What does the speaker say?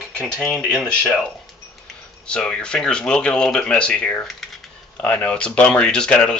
Contained in the shell. So your fingers will get a little bit messy here. I know, it's a bummer you just got out of the